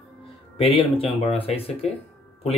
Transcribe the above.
பெரிய எலுமிச்சம்பழம் சைஸுக்கு புளி.